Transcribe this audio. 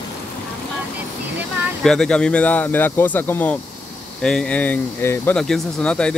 Fíjate que a mí me da cosa como bueno, aquí en Sonsonate hay